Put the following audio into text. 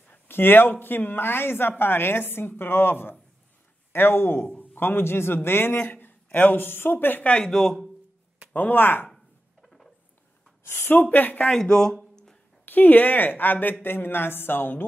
Que é o que mais aparece em prova. É o, como diz o Denner, é o supercaidor. Vamos lá. Supercaidor, que é a determinação do